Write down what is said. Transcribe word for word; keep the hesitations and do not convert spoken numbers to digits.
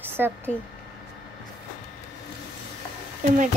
Something. And my